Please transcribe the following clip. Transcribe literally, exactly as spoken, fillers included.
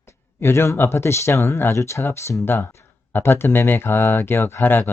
요즘 아파트 시장은 아주 차갑습니다. 아파트 매매 가격 하락은